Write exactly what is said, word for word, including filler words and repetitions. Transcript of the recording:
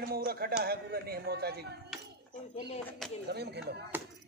उरा खड़ा है पूरा नहीं मौत आ जाएगी। जमीन में खेलो।